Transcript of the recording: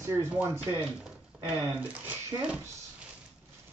Series 110 and Champs.